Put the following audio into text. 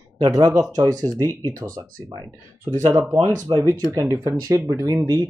The drug of choice is the ethosuximide. So these are the points by which you can differentiate between the